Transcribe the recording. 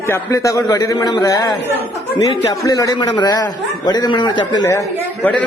ಚಪ್ಪಲಿ ತಗೊಂಡು ಹೊಡೀರಿ ಮೇಡಮ್ ರೇ. ನೀವು ಚಪ್ಪಲಿ ಹೊಡಿ ಮೇಡಮ್ ರೇ, ಹೊಡೀರಿ ಮೇಡಮ್, ಚಪ್ಪಲಿಲಿ ಹೊಡೀರಿ.